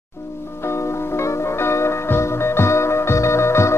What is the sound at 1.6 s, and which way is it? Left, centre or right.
Music, left.